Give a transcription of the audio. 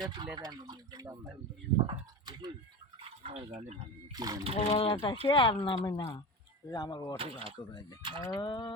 তুলে দেন। সে আর নামে না। আমার অসুখ হাত। ও।